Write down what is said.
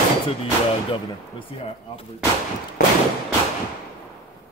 into the governor. Let's see how it operates.